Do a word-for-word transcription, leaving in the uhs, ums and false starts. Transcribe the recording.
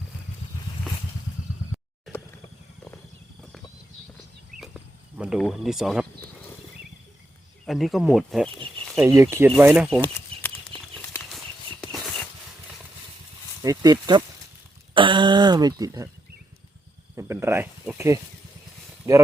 มาดูอันที่สองครับ อันนี้ก็หมดฮะใส่เหยื่อเขียดไว้นะผม ไม่ติดครับ อ่าไม่ติดฮะ ไม่เป็นไร โอเค เดี๋ยว